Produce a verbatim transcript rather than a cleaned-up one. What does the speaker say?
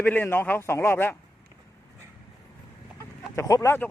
ไปเล่นน้องเขาสองรอบแล้ว จะครบแล้วจะ